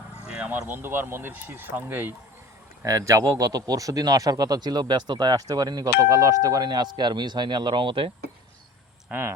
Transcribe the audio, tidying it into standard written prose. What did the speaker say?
যে আমার বন্ধুবার মনির সঙ্গেই যাব। গত পরশু দিনও আসার কথা ছিল, ব্যস্ততায় আসতে পারিনি, গতকালও আসতে পারিনি, আজকে আর মিস হয়নি আল্লাহর রহমতে। হ্যাঁ।